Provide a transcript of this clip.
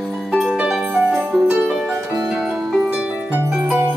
(no speech)